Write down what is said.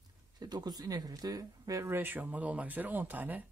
İşte 9 inequality ve ratio modu olmak üzere 10 tane.